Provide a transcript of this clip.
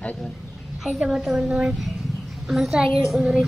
Hai teman-teman, Mas lagi.